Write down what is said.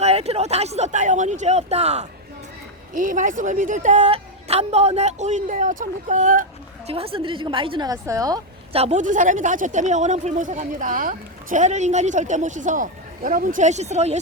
피로 다 씻었다. 영원히 죄 없다. 이 말씀을 믿을 때 단번에 의인되어 천국가. 지금 학생들이 지금 많이 지나갔어요. 자, 모든 사람이 다 죄 때문에 영원한 불못에 갑니다. 죄를 인간이 절대 못 씻어. 여러분 죄 씻으러 예수.